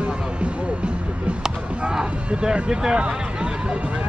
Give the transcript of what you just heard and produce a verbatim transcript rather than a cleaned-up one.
Get there, get there.